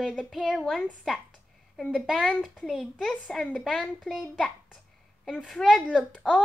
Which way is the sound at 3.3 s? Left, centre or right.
Centre.